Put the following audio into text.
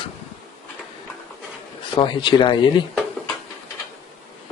Só retirar ele.